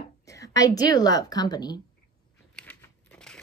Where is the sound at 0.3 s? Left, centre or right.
Centre.